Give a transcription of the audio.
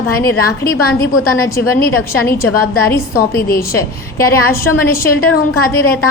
ભાઈને રાખડી બાંધી પોતાના જીવનની રક્ષાની જવાબદારી સોંપી દે છે. ત્યારે આશ્રમ અને શેલ્ટર હોમ ખાતે રહેતા.